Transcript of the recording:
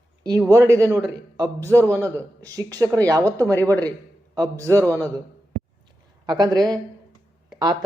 ಈ ವರ್ಡ್ ಇದೆ ನೋಡ್ರಿ, ಅಬ್ಸರ್ವ್ ಅನ್ನೋದು. ಶಿಕ್ಷಕರು ಯಾವತ್ತೂ ಮರಿಬೇಡ್ರಿ ಅಬ್ಸರ್ವ್ ಅನ್ನೋದು. ಯಾಕಂದರೆ ಆ.